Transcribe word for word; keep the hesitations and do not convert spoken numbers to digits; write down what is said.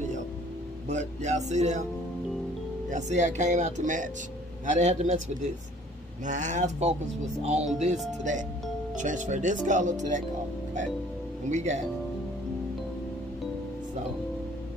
But y'all see that? Y'all see I came out to match. I didn't have to mess with this. My eyes focus was on this to that. Transfer this color to that color, okay? And we got it. So.